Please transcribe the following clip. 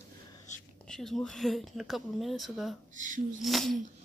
She was moving a couple of minutes ago. She was moving.